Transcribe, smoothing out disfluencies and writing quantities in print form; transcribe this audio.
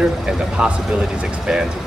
And the possibilities expand.